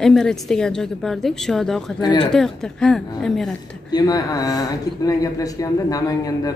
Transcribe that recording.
Emirates degan joyga bordik. Shu yerda ovqatlar juda yoqdi. Ha, Emiratda. Keyin man Ankit bilan gaplashganimda Namanganda.